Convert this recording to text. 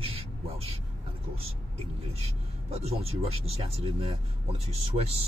Welsh, and of course English. But there's one or two Russians scattered in there, one or two Swiss.